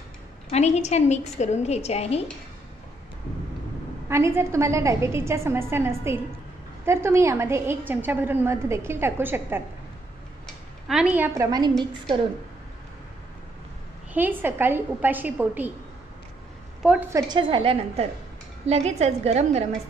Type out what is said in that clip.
आणि हे छान मिक्स करून घ्यायचे आहे. आणि जर तुम्हाला डायबिटीजच्या समस्या नसतील तर तुम्ही यामध्ये 1 चमचा भरून मध देखील टाकू शकतात. आणि याप्रमाणे मिक्स करून हे सकाळी उपाशी पोटी पोट स्वच्छ झाल्यानंतर लगेचच गरम गरम.